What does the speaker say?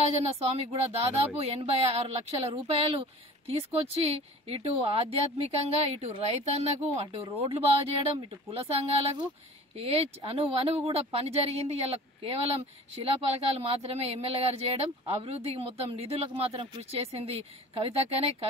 రాజన్న స్వామికి కూడా దాదాపు 86 లక్షల రూపాయలు తీసుకొచ్చి ఇటు ఆధ్యాత్మికంగా, ఇటు రైతన్నకు, అటు రోడ్లు బాగు చేయడం, ఇటు కుల సంఘాలకు ఏ అణువు కూడా పని జరిగింది. ఇలా కేవలం శిలాఫలకాలు మాత్రమే ఎమ్మెల్యే గారు చేయడం, అభివృద్ధికి మొత్తం నిధులకు మాత్రం కృషి చేసింది కవితక్కనే.